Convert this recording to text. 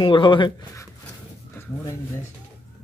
Murah. Murah ini guys.